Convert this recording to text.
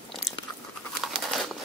(no speech)